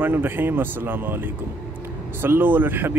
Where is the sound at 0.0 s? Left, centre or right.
Right.